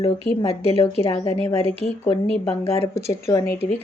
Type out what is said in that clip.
మధ్యలోకి రాగానే వారికి కొన్ని బంగారపు చెట్లు అనేటివి.